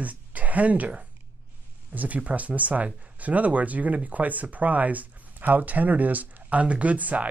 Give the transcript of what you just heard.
Tender as if you press on the side. So in other words, you're going to be quite surprised how tender it is on the good side.